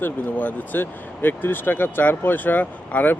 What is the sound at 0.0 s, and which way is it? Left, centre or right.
Speech, left.